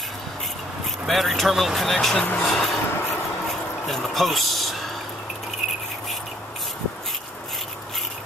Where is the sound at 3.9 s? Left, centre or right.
Centre.